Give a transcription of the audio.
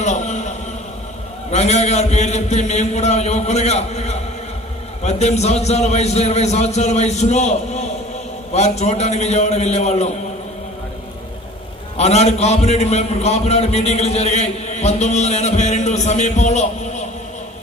రంగా గారి పేరు చెప్తే మేము కూడా యువకులుగా 18 సంవత్సరాల వయసులో, 20 సంవత్సరాల వయసులో వారిని చూడటానికి విజయవాడ వెళ్ళేవాళ్ళం. ఆనాడు కాపునాడు మీటింగులు జరిగాయి 1982 సమీపంలో.